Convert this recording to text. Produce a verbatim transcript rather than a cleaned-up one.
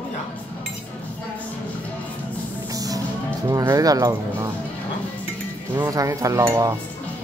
동영상이 잘 나오는구나. 동영상이 잘 나와.